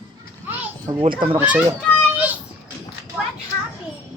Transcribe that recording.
Magulat naman ako sa'yo. Guys, what happened?